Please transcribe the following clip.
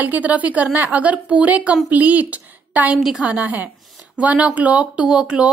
की तरफ ही करना है। अगर पूरे कंप्लीट टाइम दिखाना है, 1 o'clock, 2 o'clock।